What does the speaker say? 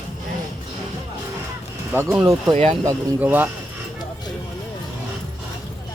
Bagong luto yan, bagong gawa.